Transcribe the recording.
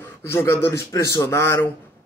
Os jogadores pressionaram.